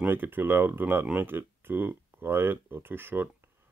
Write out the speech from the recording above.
Make it too loud, do not make it too quiet or too short.